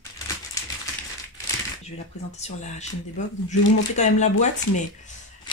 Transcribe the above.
Je vais la présenter sur la chaîne des box. Donc, je vais vous montrer quand même la boîte, mais...